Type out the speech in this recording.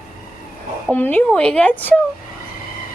অমনি হয়ে গেছো।